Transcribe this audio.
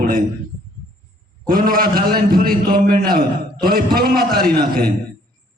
પડે. કોઈનો આધાર લઈને ફરી તો મેળ ના આવે, તો એ પલમાં તારી નાખે.